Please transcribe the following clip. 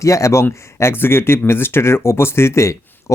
এবং এক্সিকিউটিভ ম্যাজিস্ট্রেটের উপস্থিতিতে।